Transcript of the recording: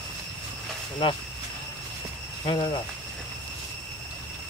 Yan na. Yan na.